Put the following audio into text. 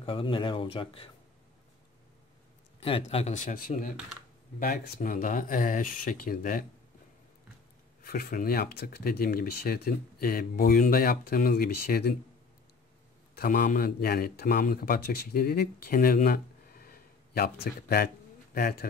Bakalım neler olacak. Evet arkadaşlar, şimdi bel kısmına da şu şekilde fırfırını yaptık. Dediğim gibi şeridin boyunda yaptığımız gibi şeridin tamamını, yani tamamını kapatacak şekilde değil de kenarına yaptık bel.